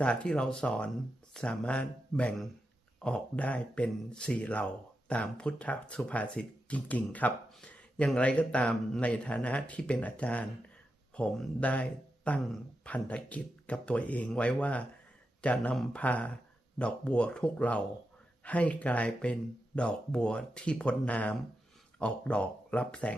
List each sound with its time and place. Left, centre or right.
0.0 s speech: centre